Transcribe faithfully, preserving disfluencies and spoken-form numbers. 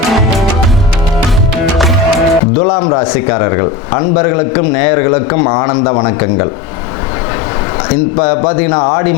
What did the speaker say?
துலாம் ராசிக்காரர்கள் அன்பர்களுக்கும் நேயர்களுக்கும் ஆனந்த வணக்கங்கள். இப்போ பார்த்தீங்கன்னா ஆடி.